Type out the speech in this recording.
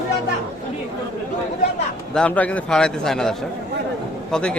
দামটা কিন্তু ফাড়াইতে চায় না দর্শক। কত?